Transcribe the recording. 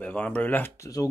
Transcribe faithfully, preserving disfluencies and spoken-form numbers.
Bit of Irn-Bru left. It's all.